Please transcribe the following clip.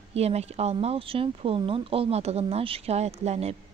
Yemək almaq üçün pulunun olmadığından şikayətlənib.